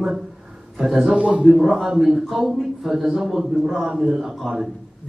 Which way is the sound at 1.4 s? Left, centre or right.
Centre.